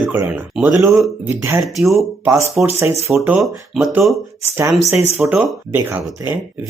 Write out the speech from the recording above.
ತಿಳ್ಕೊಳ್ಳೋಣ. ಮೊದಲು ವಿದ್ಯಾರ್ಥಿಯು passport size photo ಮತ್ತು stamp size photo ಬೇಕಾಗುತ್ತೆ.